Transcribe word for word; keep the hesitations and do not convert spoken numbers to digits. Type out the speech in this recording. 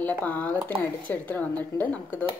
നല്ല പാകത്തിന് അടിച്ചെടുത്തിട്ട് വന്നിട്ടുണ്ട്. നമുക്കിത്.